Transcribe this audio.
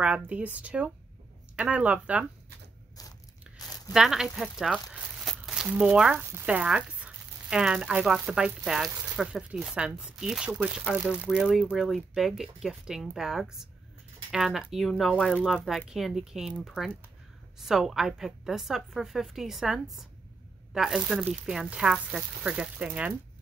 Grab these two, and I love them. Then I picked up more bags, and I got the bike bags for 50 cents each, which are the really, really big gifting bags. And you know I love that candy cane print. So I picked this up for 50 cents. That is going to be fantastic for gifting in.